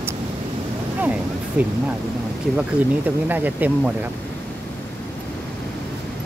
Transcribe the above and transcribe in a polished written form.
แหม่มันฟินมากพี่น้องคิดว่าคืนนี้ตรงนี้น่าจะเต็มหมดครับ